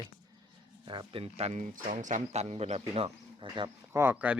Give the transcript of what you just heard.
เป็นตัน 2-3 ตันพุ่นล่ะพี่น้องนะครับ คอกก็